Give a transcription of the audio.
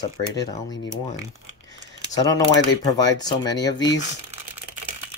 Separated, I only need one. So I don't know why they provide so many of these.